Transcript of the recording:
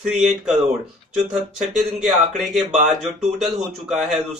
करोड़। जो छठे दिन के आंकड़े के बाद जो टोटल हो चुका है।